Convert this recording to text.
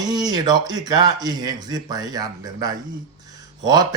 มีดอกอีกาอีแห้งสิไปย้านเรื่องใด ขอแต